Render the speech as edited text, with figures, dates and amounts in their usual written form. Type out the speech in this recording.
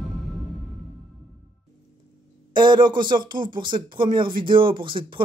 Et donc on se retrouve pour cette première vidéo, pour cette